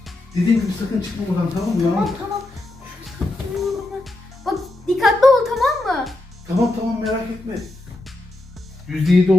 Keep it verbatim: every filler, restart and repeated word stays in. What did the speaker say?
Dediğim gibi sakın çıkma buradan, tamam mı Yağmur? Tamam tamam. Şöyle saklanıyorum ben. Bak dikkatli ol, tamam mı? Tamam tamam merak etme. Yüzde yedi.